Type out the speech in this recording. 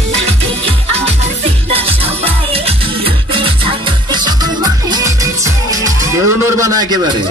কেউ নড়বা না একেবারে।